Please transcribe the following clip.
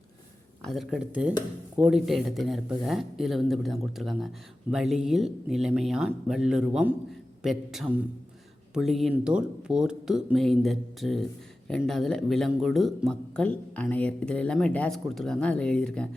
அதற்கடுத்து கோடிட்ட இடத்தை நிரப்புக. இதில் வந்து இப்படி தான் கொடுத்துருக்காங்க. வழியில் நிலைமையான் வல்லுருவம் பெற்றம் புலியின் தோல் போர்த்து மேய்ந்தற்று. ரெண்டாவதுல விலங்கொடு மக்கள் அணையர். இதில் எல்லாமே டேஷ் கொடுத்துருக்காங்க, அதில் எழுதியிருக்கேன்.